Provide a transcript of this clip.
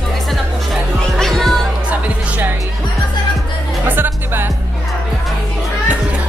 So, isa na po siya. Sabi ni Miss Shari. Masarap, di ba?